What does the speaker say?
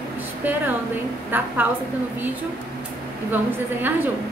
Esperando, hein? Dá pausa aqui no vídeo e vamos desenhar junto.